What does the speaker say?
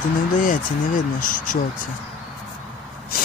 Не вдається, не видно, що це.